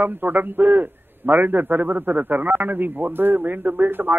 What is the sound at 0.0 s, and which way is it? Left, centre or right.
A man's voice, right.